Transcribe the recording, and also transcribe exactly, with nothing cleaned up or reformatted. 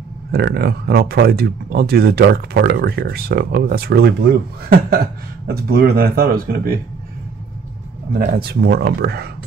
I don't know. And I'll probably do, I'll do the dark part over here. So, oh, that's really blue. That's bluer than I thought it was gonna be. I'm gonna add some more umber.